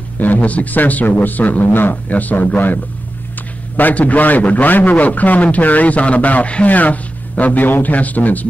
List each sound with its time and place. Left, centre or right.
0.2 s a man's voice: left